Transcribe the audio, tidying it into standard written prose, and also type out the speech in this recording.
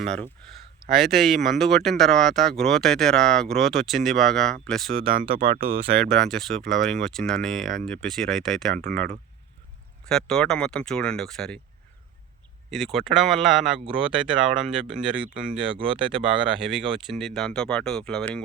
ఉన్నారు. అయితే ఈ మందు కొట్టిన తర్వాత గ్రోత్ వచ్చింది బాగా. ప్లస్ దాంతోపాటు side branches flowering వచ్చిందని అని చెప్పేసి రైతు అయితే అంటున్నాడు. సార్ తోట మొత్తం చూడండి ఒకసారి. ఇది కొట్టడం వల్ల నాకు గ్రోత్ అయితే రావడం జరుగుతుంది. గ్రోత్ అయితే బాగా హెవీగా వచ్చింది. దాంతోపాటు ఫ్లవరింగ్.